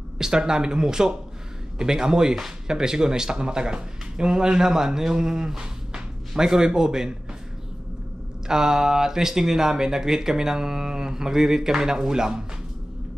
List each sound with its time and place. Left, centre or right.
0.2 s speech: centre
8.5 s speech: centre